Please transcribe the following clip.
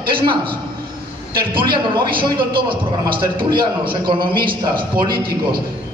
Es más, tertulianos, lo habéis oído en todos los programas, tertulianos, economistas, políticos.